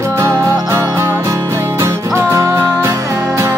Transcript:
Bring on.